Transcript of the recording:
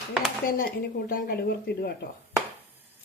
ഇതിനകത്ത് തന്നെ ഇനി കൂട്ടാൻ കടുക് വറുത്തിടുക കേട്ടോ.